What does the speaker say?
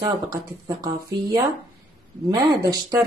المسابقة الثقافية؟ ماذا اشترى؟